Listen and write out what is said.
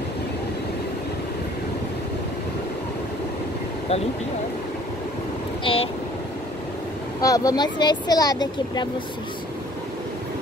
Tá limpinho, né? É. Ó, vou mostrar esse lado aqui pra vocês.